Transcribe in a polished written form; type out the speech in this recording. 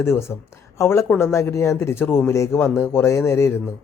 ദിവസം അവളെ കൊണ്ടുവന്നാക്കിയിട്ട് ഞാൻ തിരിച്ച് റൂമിലേക്ക് വന്ന് കുറേ നേരം ഇരുന്നു.